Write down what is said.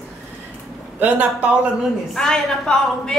Ana Paula Nunes. Ai, Ana Paula, um beijo.